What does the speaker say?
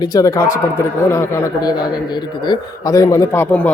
அதை காட்சிப்படுத்திருக்கிறத நான் காணக்கூடியதாக இங்கே இருக்குது. அதையும் வந்து பார்ப்போம்.